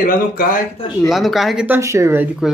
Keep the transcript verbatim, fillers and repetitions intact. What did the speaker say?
Lá no carro é que tá cheio. Lá no carro é que tá cheio, velho, de coisa.